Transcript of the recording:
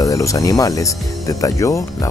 De los animales, detalló la